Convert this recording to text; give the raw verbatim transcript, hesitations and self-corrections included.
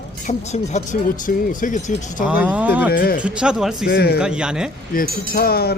삼 층, 사 층, 오 층 세 개 층 주차장이 있기 때문에 아, 주, 주차도 할 수 네. 있습니까? 이 안에? 예, 주차를.